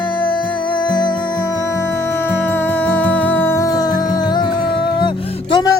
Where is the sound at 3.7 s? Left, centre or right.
Left.